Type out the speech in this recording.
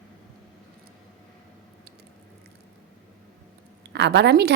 আবার আমি